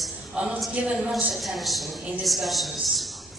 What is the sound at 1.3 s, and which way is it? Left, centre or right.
A woman's voice, centre.